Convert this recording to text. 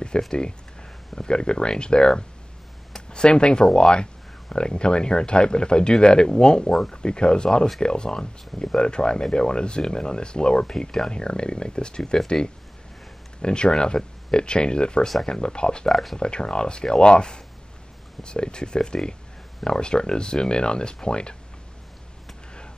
350. I've got a good range there. Same thing for Y. Right, I can come in here and type, but if I do that, it won't work because autoscale's on. So I can give that a try. Maybe I want to zoom in on this lower peak down here, maybe make this 250. And sure enough, it changes it for a second, but pops back. So if I turn autoscale off, let's say 250, now we're starting to zoom in on this point.